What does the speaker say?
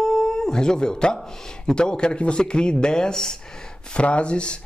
Resolveu, tá? Então eu quero que você crie 10 frases.